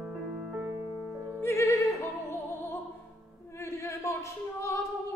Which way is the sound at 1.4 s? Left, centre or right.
Left.